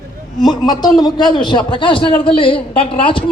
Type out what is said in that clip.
ಮತ್ತೊಂದು ಮುಖ್ಯವಾದ ವಿಷಯ, ಪ್ರಕಾಶ್ ನಗರದಲ್ಲಿ ಡಾಕ್ಟರ್ ರಾಜ್ಕುಮಾರ್.